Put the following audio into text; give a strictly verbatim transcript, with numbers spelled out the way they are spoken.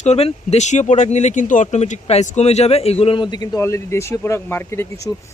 করবেন। দেশীয় প্রোডাক্ট নিলে কিন্তু অটোমেটিক প্রাইস কমে যাবে। এগুলোর মধ্যে কিন্তু অলরেডি দেশীয় প্রোডাক্ট মার্কেটে কিছু।